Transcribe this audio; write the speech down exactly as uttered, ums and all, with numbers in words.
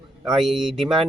ఈ డిమాండ్.